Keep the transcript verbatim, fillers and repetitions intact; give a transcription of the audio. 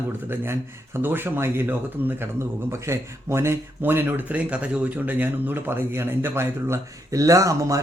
കൊടുത്തിട്ട് ഞാൻ സന്തോഷമായി ഈ ലോകത്തു നിന്ന് കടന്നു പോകും. പക്ഷേ മോനെ, മോൻ എന്നോട് ഇത്രയും കഥ ചോദിച്ചുകൊണ്ട് ഞാൻ ഒന്നുകൂടെ പറയുകയാണ്, എന്റെ പ്രായത്തിലുള്ള എല്ലാ അമ്മമാരും.